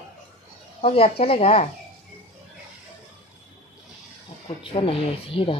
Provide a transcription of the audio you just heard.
हो गया, अब चलेगा? अब कुछ नहीं, ऐसे ही रह।